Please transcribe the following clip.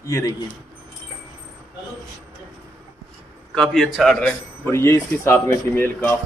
ये देखिए काफी अच्छा अडर है। और ये इसके साथ में फीमेल काफ।